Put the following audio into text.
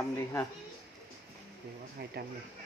Đi ha. Đi quá 200 đi.